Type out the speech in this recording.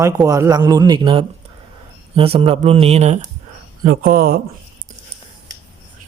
อยกว่าลังลุ้นอีกนะครับ นะสำหรับรุ่นนี้นะ แล้วก็